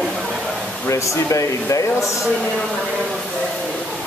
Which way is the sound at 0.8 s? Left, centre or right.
Left.